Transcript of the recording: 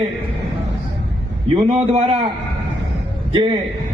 યુનો દ્વારા જે